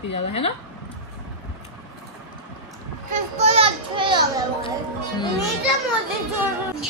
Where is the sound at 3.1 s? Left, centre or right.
Right.